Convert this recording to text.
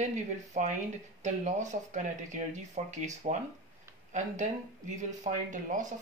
Then we will find the loss of kinetic energy for case 1, and then we will find the loss of